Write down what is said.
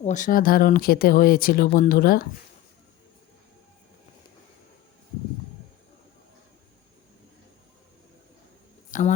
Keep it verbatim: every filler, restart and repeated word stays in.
অসাধারণ খেতে হয়েছিল বন্ধুরা। আমার।